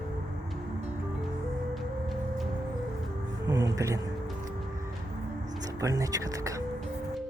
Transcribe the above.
Блін. Запальничка така.